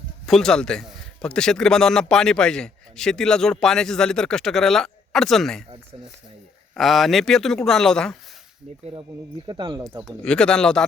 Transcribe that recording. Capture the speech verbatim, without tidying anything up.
फुल चालतंय. फक्त शेतकरी बांधवांना पाणी पाहिजे. शेतीला जोड पाण्याची झाली तर कष्ट करायला अडचण नाही. अडचणच नाही. अं, नेपियर तुम्ही कुठून आणला होता? नेपेर आपण विकत आणला होता आपण. विकत आणला होता.